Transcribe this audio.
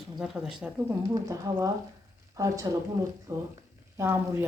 Arkadaşlar bugün burada hava parçalı bulutlu, yağmur.